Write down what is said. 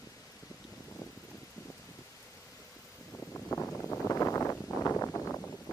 (no speech)